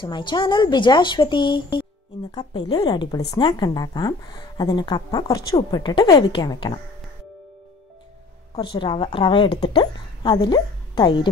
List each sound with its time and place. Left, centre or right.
0.0 s a woman's voice: centre
8.5 s a woman's voice: centre